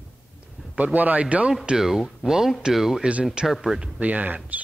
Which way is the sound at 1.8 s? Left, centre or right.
Centre.